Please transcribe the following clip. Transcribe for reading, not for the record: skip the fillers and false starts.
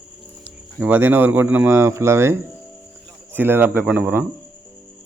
இங்கே பார்த்தீங்கன்னா ஒரு கோட்டு நம்ம ஃபுல்லாகவே சீலர் அப்ளை பண்ண போகிறோம்.